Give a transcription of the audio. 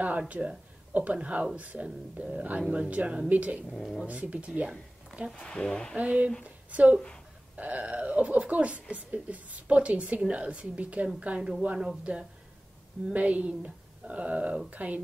Large open house and annual general meeting of CPTM. Yeah. So, of course, spotting signals, it became kind of one of the main kind